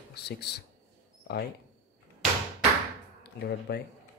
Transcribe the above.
6i divided by.